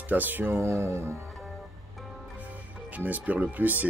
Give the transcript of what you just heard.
Citation qui m'inspire le plus, c'est